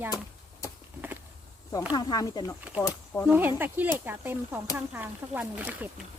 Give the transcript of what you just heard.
ยัง สองข้างทางมีแต่หน่อกอ หนูเห็นแต่ขี้เหล็กอะเต็มสองข้างทางสักวันหนูจะไปเก็บ